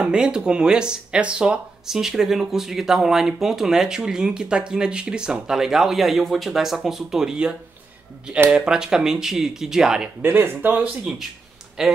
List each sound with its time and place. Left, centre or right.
0.0 s speech: centre
10.2 s speech: right
10.8 s speech: centre